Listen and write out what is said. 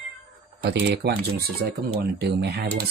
Và thì các bạn dùng sợi dây cấp nguồn từ 12V.